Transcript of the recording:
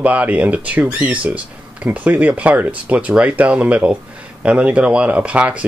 Body into two pieces, completely apart. It splits right down the middle, and then you're going to want to epoxy